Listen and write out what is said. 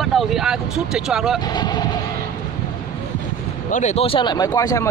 Bắt đầu thì ai cũng sút chệch choạc rồi. Vâng, để tôi xem lại máy quay xem.